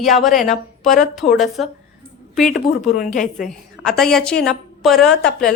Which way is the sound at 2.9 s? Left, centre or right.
Left.